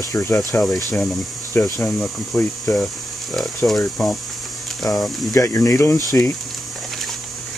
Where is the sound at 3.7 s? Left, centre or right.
Centre.